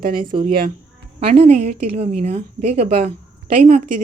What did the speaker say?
ಅಂತಾನೆ ಸೂರ್ಯ. ಅಣ್ಣನೇ ಹೇಳ್ತಿಲ್ವ ಮೀನಾ, ಬೇಗ ಬಾ, ಟೈಮ್ ಆಗ್ತಿದೆ.